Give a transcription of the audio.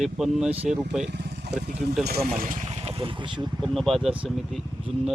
5300 रुपये प्रति क्विंटलप्रमाणे आपण कृषी उत्पन्न बाजार समिती जुन्नर.